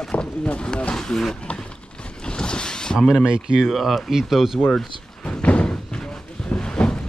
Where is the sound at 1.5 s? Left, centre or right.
Left.